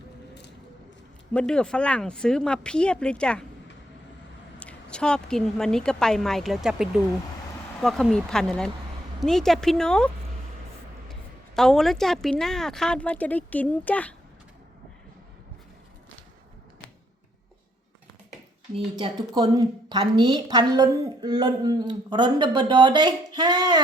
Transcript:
มะเดื่อฝรั่งซื้อมาเพียบเลยจ้ะ ชอบกินวันนี้ก็ไปมาอีกแล้วจะไปดู ว่าเขามีพันธุ์อะไร นี่จ้ะพี่นก โตแล้วจ้ะปีหน้าคาดว่าจะได้กินจ้ะ นี่จ้ะทุกคนพันธุ์นี้พันธุ์ล้นล้นร้นดบดอได้5